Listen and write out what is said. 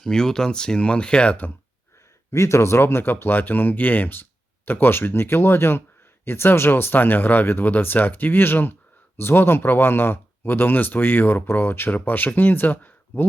Mutants in Manhattan від розробника Platinum Games, також від Nickelodeon, і це вже остання гра від видавця Activision. Згодом права на видавництво ігор про черепашок ніндзя були.